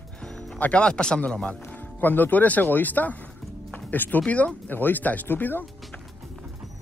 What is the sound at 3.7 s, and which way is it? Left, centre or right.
Music, left.